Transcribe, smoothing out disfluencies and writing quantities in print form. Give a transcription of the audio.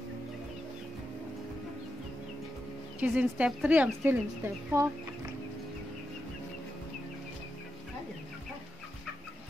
She's in step 3, I'm still in step 4.